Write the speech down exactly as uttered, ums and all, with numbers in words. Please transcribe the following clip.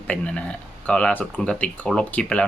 เป็นนะฮะก็ล่าสุดคุณกติกเขาลบคลิปไปแล้ว